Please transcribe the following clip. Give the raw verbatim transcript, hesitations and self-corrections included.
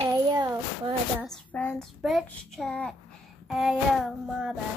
Ayo, my best friend's rich check. Ayo, my best.